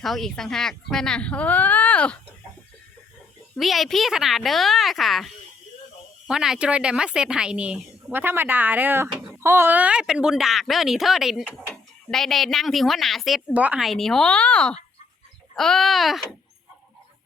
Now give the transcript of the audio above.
เขาอีกต่างหากแม่น่ะโอ้ VIP ขนาดเด้อค่ะ หัวหน้าจรอยได้มาเซตให้นี่ว่าธรรมดาเด้อโหเอ้ยเป็นบุญดากเด้อนี่เธอได้นั่งที่หัวหน้าเซตเบาะให้นี่โห เออ